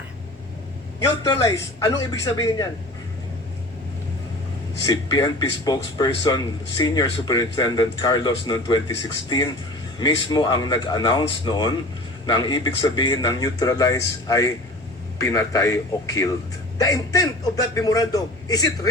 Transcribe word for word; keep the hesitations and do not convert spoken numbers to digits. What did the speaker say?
Neutralize. Anong ibig sabihin niyan? Si P N P spokesperson Senior Superintendent Carlos noong twenty sixteen mismo ang nag-announce noon na ang ibig sabihin ng neutralize ay pinatay o killed. The intent of that memorandum, is it